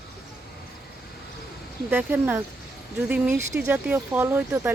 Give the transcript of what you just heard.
দেখেন না, যদি মিষ্টি জাতীয় ফল হইতো তাহলে।